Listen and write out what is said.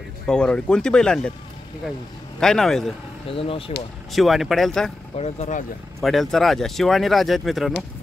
पवारवाडी. कोणती बैल आणल्यात? ठीक आहे. काय नाव आहे याचं? त्याचं नाव शिवा. शिवा. आणि पड्यालचा? पड्याचा राजा. पड्यालचा राजा. शिवा आणि राजा आहेत मित्रांनो.